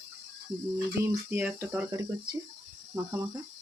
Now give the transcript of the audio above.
Beans দিয়ে একটা তরকারি করছি, মাখা মাখা।